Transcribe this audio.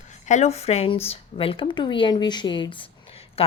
Hello friends, welcome to V&V Shades.